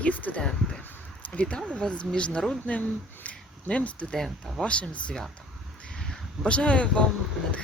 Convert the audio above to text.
Студенти, вітаю вас з Міжнародним днем студента, вашим святом. Бажаю вам.